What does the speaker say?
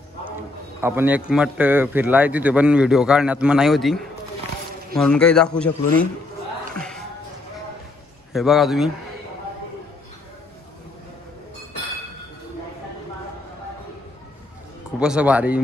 आपण एक मठ फिरला आहे, तिथे पण व्हिडिओ काढण्यात मनाई होती म्हणून काही दाखवू शकलो नाही. हे बघा तुम्ही, खूप असं भारी.